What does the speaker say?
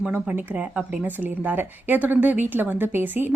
திருமணம் பண்ணிக்கிறேன் அப்படின்னு சொல்லியிருந்தாரு. இதை தொடர்ந்து வீட்டில் வந்து பேசி